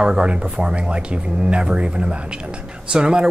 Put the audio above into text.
Garden performing like you've never even imagined. So no matter